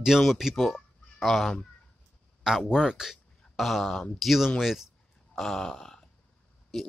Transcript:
Dealing with people at work, dealing with